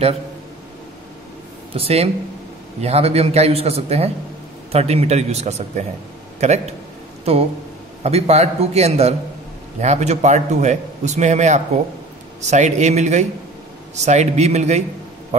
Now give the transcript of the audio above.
तो सेम यहाँ पे भी हम क्या यूज़ कर सकते हैं, 30 मीटर यूज़ कर सकते हैं, करेक्ट। तो अभी पार्ट 2 के अंदर यहाँ पे जो पार्ट 2 है उसमें हमें आपको साइड ए मिल गई, साइड बी मिल गई और